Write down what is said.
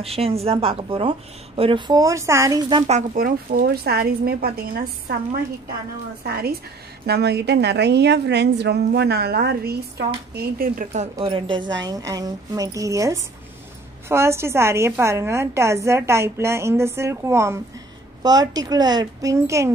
Collections தான் பார்க்க போகிறோம். ஒரு 4 சாரீஸ் தான் பார்க்க போகிறோம். 4 சாரீஸுமே பார்த்தீங்கன்னா செம்ம ஹிட்டான சாரீஸ். நம்மக்கிட்ட நிறைய ஃப்ரெண்ட்ஸ் ரொம்ப நாளாக ரீஸ்டாக் கேட்டுட்டு இருக்க ஒரு design and materials. First சாரியே பாருங்கள், டசர் டைப்பில் இந்த silk warm particular pink and